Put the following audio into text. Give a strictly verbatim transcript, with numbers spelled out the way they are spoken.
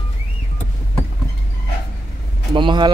Vamos a